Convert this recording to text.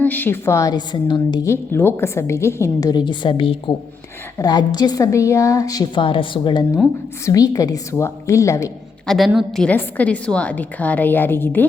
ಶಿಫಾರಸಿನೊಂದಿಗೆ ಲೋಕಸಭೆಗೆ ಹಿಂದಿರುಗಿಸಬೇಕು. ರಾಜ್ಯಸಭೆಯ ಶಿಫಾರಸುಗಳನ್ನು ಸ್ವೀಕರಿಸುವ ಇಲ್ಲವೇ ಅದನ್ನು ತಿರಸ್ಕರಿಸುವ ಅಧಿಕಾರ ಯಾರಿಗಿದೆ?